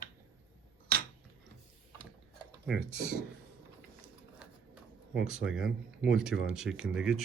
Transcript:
Evet. Volkswagen Multivan şeklinde geçiyor.